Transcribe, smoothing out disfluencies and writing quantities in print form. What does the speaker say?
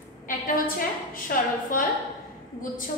একটা হচ্ছে সরল ফল, গুচ্ছ।